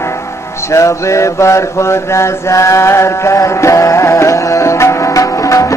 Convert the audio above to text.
شب بر خود نظر کردم.